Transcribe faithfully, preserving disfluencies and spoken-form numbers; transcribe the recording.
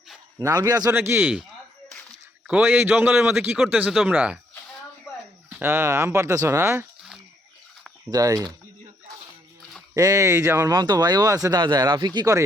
নালবি আছো নাকি? কই এই জঙ্গলের মধ্যে কি করতেছো তোমরা? হ্যাঁ, আম পারতেছো না? যাই, এই যে আমার মামতো ভাইও আছে, দেখা যায়। রাফি কি করে?